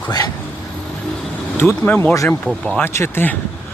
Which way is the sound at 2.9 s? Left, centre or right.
Left.